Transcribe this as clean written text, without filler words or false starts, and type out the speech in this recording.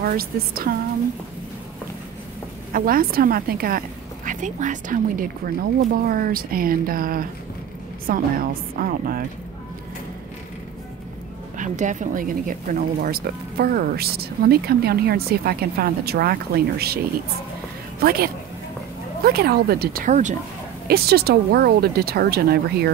Bars this time. Last time I think last time we did granola bars and something else. I don't know. I'm definitely going to get granola bars, but first, let me come down here and see if I can find the dry cleaner sheets. Look at all the detergent. It's just a world of detergent over here.